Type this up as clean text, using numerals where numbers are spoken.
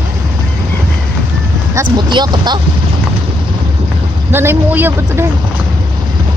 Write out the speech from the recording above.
Nas butiyo ko to. Nanay mo uyab ito dahil.